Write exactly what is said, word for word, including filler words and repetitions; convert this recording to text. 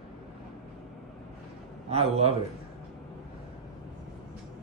I love it.